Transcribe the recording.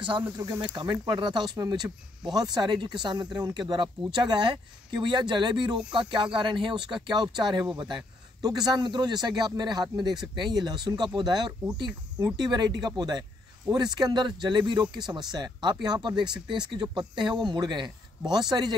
किसान मित्रों के मैं कमेंट पढ़ रहा था, उसमें मुझे बहुत सारे जो किसान मित्र हैं उनके द्वारा पूछा गया है कि भैया जलेबी रोग का क्या कारण है, उसका क्या उपचार है, वो बताएं। तो किसान मित्रों, जैसा कि आप मेरे हाथ में देख सकते हैं, ये लहसुन का पौधा है और ऊटी वैरायटी का पौधा है और इसके अंदर जलेबी रोग की समस्या है। आप यहाँ पर देख सकते हैं इसके जो पत्ते हैं वो मुड़ गए हैं। बहुत सारी।